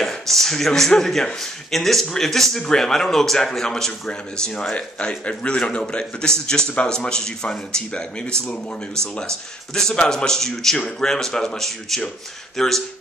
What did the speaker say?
Yeah, so, yeah, let's do it again. In this, if this is a gram, I don't know exactly how much of a gram is. You know, I really don't know, but this is just about as much as you'd find in a tea bag. Maybe it's a little more, maybe it's a little less. But this is about as much as you would chew, and a gram is about as much as you would chew. There is